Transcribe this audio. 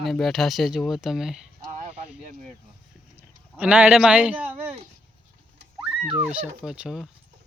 ને બેઠા છે, જુઓ તમે. ના એડે માહી જોઈ શકો છો.